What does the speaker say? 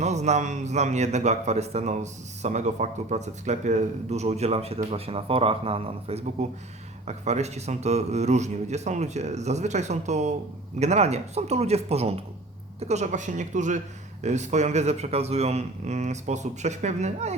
No, znam niejednego akwarystę, no, z samego faktu pracy w sklepie, dużo udzielam się też właśnie na forach, na Facebooku. Akwaryści są to różni ludzie, są ludzie, zazwyczaj są to, generalnie są to ludzie w porządku. Tylko że właśnie niektórzy swoją wiedzę przekazują w sposób prześmiewny, a